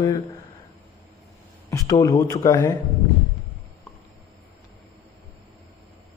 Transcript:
Install हो चुका है।